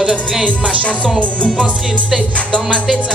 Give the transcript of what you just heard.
Refrain de ma chanson, vous penserez peut-être dans ma tête ça.